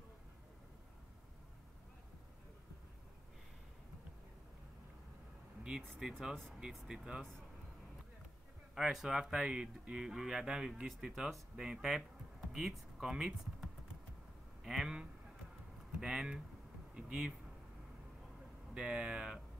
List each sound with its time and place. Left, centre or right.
5.6 s vehicle: centre
5.9 s speech: centre
6.3 s speech: centre
6.6 s speech: centre
8.7 s speech: centre
18.8 s speech: centre